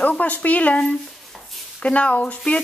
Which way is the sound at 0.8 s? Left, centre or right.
Centre.